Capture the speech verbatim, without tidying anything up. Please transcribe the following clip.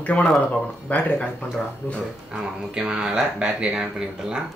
முக்கியமான வேலை பார்க்கணும், பேட்டரியை கனெக்ட் பண்ணுறா லூசு. ஆமாம், முக்கியமான வேலை, பேட்டரியை கனெக்ட் பண்ணி விட்டுடலாம்.